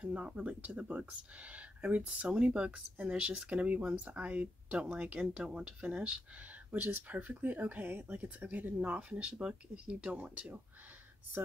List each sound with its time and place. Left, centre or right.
0.0 s speech: right
5.4 s speech: centre
10.1 s speech: right